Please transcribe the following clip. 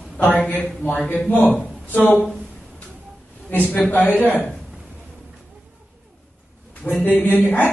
Target market mo. So, may script tayo dyan. When you